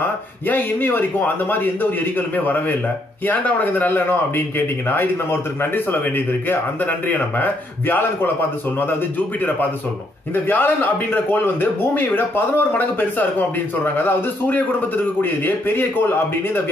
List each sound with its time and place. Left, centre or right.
0.5 s a man's voice: left
10.3 s a man's voice: left